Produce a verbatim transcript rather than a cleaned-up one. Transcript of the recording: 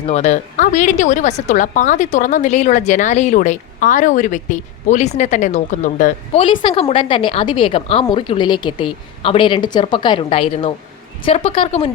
അത്. ആ വീടിന്റെ ഒരു വശത്തുള്ള പാതി തുറന്ന നിലയിലുള്ള ജനാലയിലൂടെ ആരോ ഒരു വ്യക്തി പോലീസിനെ തന്നെ നോക്കുന്നുണ്ട്. പോലീസ് സംഘം ഉടൻ തന്നെ അതിവേഗം ആ മുറിക്കുള്ളിലേക്ക് എത്തി. അവിടെ രണ്ട് ചെറുപ്പക്കാരുണ്ടായിരുന്നു. ചെറുപ്പക്കാർക്ക് മുൻപിൽ.